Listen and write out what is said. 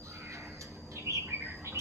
(no speech)